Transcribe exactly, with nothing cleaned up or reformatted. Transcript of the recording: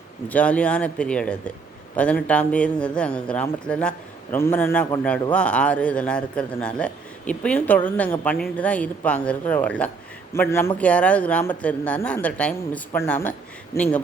ஜாலியான பீரியட் அது. பதினெட்டாம் பேருங்கிறது அங்கே கிராமத்துலலாம் ரொம்ப நல்லா கொண்டாடுவா. ஆறு இதெல்லாம் இருக்கிறதுனால இப்பயும் தொடர்ந்து அங்கே பண்ணிட்டு தான் இருப்பாங்க இருக்கிறவாள்லாம். பட் நமக்கு யாராவது கிராமத்தில் இருந்தாங்கன்னா அந்த டைம் மிஸ் பண்ணாமல் நீங்கள்.